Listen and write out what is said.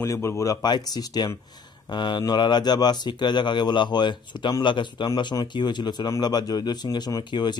বরবরুয়া, পাইক system, নরা রাজা বা শিখ রাজা কাকে বলা হয়, সুটামলার সময় কি হয়েছিল, সুটামলা বা জয়দেব সিংহের সময় কি হয়েছিল।